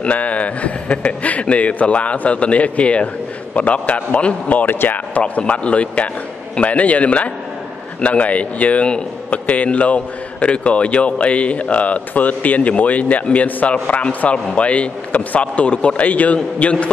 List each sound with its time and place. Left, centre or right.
0.0 s a man's voice: left
5.2 s a man's voice: left